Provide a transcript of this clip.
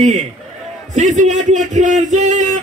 Sisi watu wa Trans Nzoia.